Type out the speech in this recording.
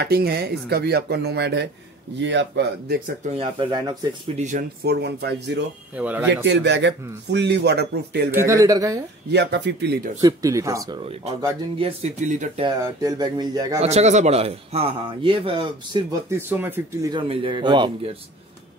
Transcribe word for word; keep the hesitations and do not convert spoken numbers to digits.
Starting है, इसका भी आपका नोमैड है। ये आपका देख सकते हो यहाँ पर Rynox expedition four one five zero, ये टेल बैग है, fully waterproof tail bag. कितना लीटर का है ये? आपका fifty litre. Fifty litre का। और Guardian Gear fifty litre tail bag मिल जाएगा। अच्छा खासा बड़ा है। हाँ हाँ, ये सिर्फ बत्तीस सौ में फिफ्टी लीटर मिल जाएगा गार्डियन गियर्स।